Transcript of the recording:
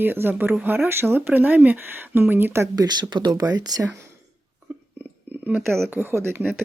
Заберу в гараж, але принаймні, ну, мені так більше подобається. Метелик виходить не